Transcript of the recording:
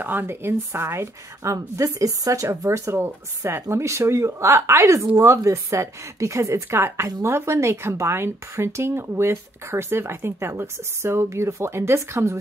On the inside. This is such a versatile set. Let me show you. I just love this set because it's got, I love when they combine printing with cursive. I think that looks so beautiful. And this comes with